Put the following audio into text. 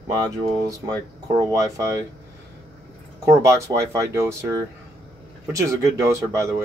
Modules, my Coral Wi-Fi, Coralbox Wi-Fi doser, which is a good doser, by the way.